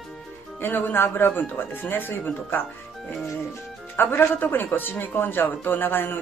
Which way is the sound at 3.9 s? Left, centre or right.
Left.